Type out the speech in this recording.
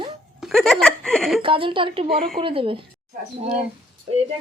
এই কাজলটা একটু বড় করে দেবে। হ্যাঁ। এটা।